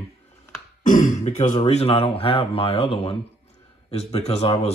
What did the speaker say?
Because the reason I don't have my other one is because I was